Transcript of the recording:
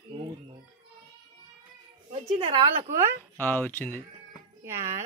వచ్చిందా రాళ్ళకు? వచ్చింది.